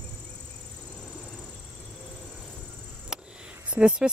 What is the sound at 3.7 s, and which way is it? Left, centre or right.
Speech, right.